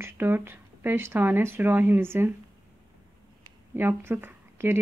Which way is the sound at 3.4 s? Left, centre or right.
Centre.